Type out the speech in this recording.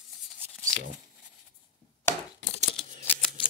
So.